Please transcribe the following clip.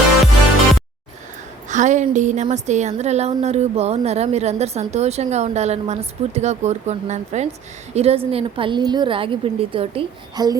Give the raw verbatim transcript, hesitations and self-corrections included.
Hi అండి, నమస్తే. అందరూ ఎలా ఉన్నారు? బాగున్నారా? మీరు అందరు సంతోషంగా ఉండాలని మనస్ఫూర్తిగా కోరుకుంటున్నాను ఫ్రెండ్స్. ఈరోజు నేను పల్లీలు రాగి పిండితోటి హెల్దీ.